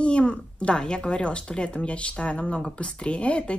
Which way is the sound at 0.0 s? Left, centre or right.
Left.